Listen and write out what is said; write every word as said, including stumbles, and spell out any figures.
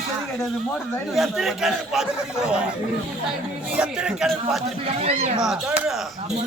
நீ எத்தனை கிணறு பார்த்துருக்கீங்க? நீ எத்தனை கிணறு பார்த்துருக்கீங்க? அதானே.